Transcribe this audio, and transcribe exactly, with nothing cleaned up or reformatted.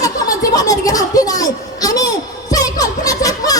কোনো জীবনের গ্যারান্টি নাই। আমি সেই কল্পনা চাকমা।